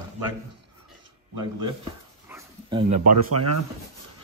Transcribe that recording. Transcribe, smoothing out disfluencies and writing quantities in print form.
Leg lift and the butterfly arm.